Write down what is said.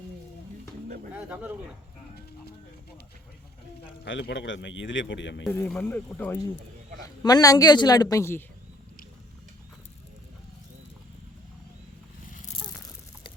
அதில் போடக்கூடாது மேகி, இதுலேயே போடு மேகி. மண்ணு கொட்டை வை. மண் அங்கேயே வச்சு விளாடு மகி.